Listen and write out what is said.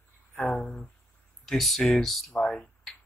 This is like